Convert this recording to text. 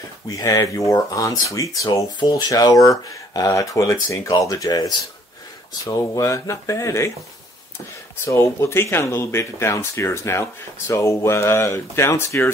We have your ensuite, so full shower, toilet, sink, all the jazz. So not bad, eh? So we'll take on a little bit downstairs now. So downstairs.